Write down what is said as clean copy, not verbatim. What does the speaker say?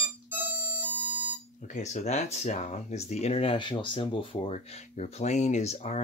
Okay, so that sound is the international symbol for your plane is